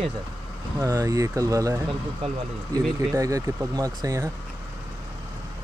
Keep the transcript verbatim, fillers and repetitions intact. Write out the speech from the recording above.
Sir. हाँ, ये कल वाला है। कल कल वाले। ये देखिए टाइगर के पग मार्क्स हैं यहाँ।